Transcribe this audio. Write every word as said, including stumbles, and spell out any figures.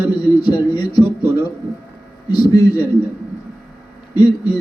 İçeriği çok dolu, ismi üzerinde. Bir.